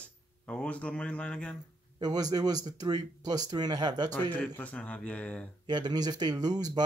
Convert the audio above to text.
What was the money line again? It was the 3 plus 3.5. That's what. 3 plus 3.5. Yeah. Yeah, that means if they lose by.